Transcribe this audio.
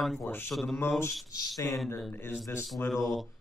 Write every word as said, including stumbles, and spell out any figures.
Course. So the most standard is this little.